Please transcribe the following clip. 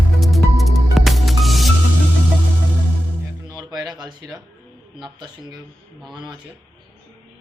একটা নর পায়রা কালশিরা নাপ্তার সঙ্গে ভাঙানো আছে।